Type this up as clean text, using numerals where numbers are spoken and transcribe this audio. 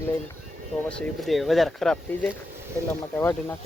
લઈને તો પછી એ બધી વધારે ખરાબ થઈ જાય, એટલા માટે વાઢી નાખે.